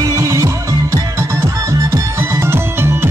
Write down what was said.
(no speech)